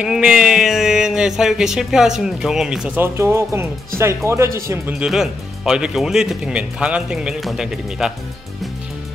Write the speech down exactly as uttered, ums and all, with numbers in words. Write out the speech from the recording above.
팩맨의 사육에 실패하신 경험이 있어서 조금 시작이 꺼려지신 분들은 어, 이렇게 ornate 팩맨, 강한 팩맨을 권장드립니다.